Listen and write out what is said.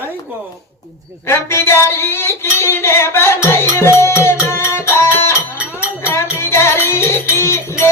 बिगाड़ी कीने बनाई रे नाथा। बिगाड़ी कीने